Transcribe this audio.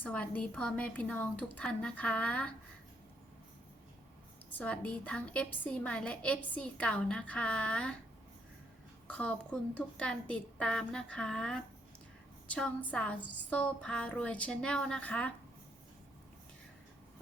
สวัสดีพ่อแม่พี่น้องทุกท่านนะคะ สวัสดีทั้ง FC ใหม่และ FC เก่านะคะ ขอบคุณทุกการติดตามนะคะ ช่องสาวโซ่พารวย Channel นะคะ